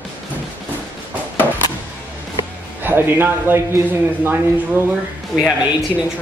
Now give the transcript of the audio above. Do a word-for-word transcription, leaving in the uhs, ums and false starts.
I do not like using this nine inch ruler. We have an eighteen inch.